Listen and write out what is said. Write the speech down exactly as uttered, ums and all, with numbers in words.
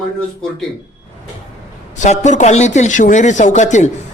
News fourteen. Satpur कॉलनीतील Shivneri चौकातील.